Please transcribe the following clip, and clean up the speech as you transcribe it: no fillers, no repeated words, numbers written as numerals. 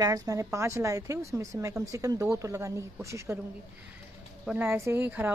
Plants मैंने 5 लाए थे, उसमें से मैं कम से कम 2 तो लगाने की कोशिश करूँगी, वरना ऐसे ही ख़राब।